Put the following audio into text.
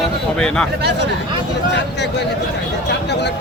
হবে না।